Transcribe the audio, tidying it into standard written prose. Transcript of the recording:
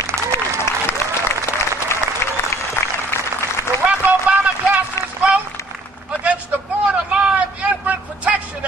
Barack Obama cast his vote against the Born Alive Infant Protection